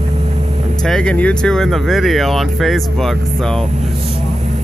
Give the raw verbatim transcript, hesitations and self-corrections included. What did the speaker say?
I'm tagging you two in the video on Facebook, so.